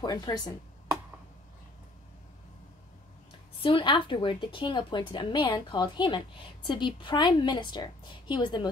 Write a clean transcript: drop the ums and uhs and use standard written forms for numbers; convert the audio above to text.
Important person. Soon afterward, the king appointed a man called Haman to be prime minister. He was the most